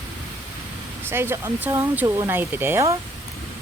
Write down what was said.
사이즈 엄청 좋은 아이들이에요.